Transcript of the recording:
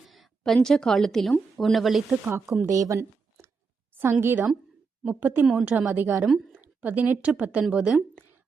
பஞ்ச காலத்திலும் உணவளித்து காக்கும் தேவன். சங்கீதம் 33ஆம் அதிகாரம் 18, 19.